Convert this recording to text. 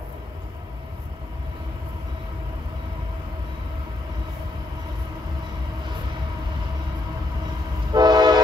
(no speech)